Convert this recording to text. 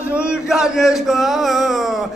ذوالجنس کو۔